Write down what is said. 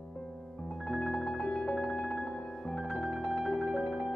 (no speech)